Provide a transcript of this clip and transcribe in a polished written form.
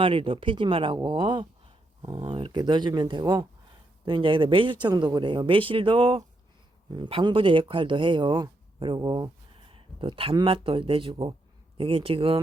마리도 피지 말라고 이렇게 넣어주면 되고, 또 이제 여기다 매실청도 그래요. 매실도 방부제 역할도 해요. 그리고 또 단맛도 내주고, 여기 지금.